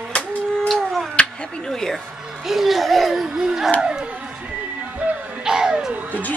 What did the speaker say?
Happy New Year. Did you